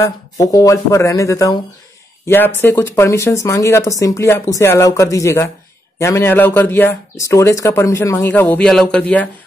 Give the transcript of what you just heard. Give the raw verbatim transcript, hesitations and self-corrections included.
Poco wallpaper रहने देता हूँ। या आपसे कुछ परमिशंस मांगेगा तो सिंपली आप उसे अलाउ कर दीजिएगा। यहाँ मैंने अलाउ कर दिया। स्टोरेज का परमिशन मांगेगा वो भी अलाउ कर दिया।